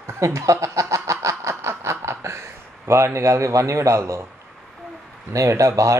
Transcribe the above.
बाहर निकाल के पानी में डाल दो। नहीं बेटा, बाहर।